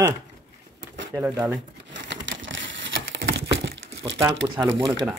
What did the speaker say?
Hello, darling. Puas taab kuv dlha lug muab no koj na.